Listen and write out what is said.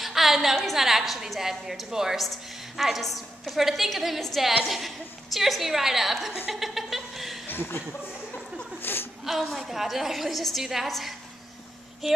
No, he's not actually dead. We are divorced. I just prefer to think of him as dead. Cheers me right up. Oh my God, did I really just do that? Here.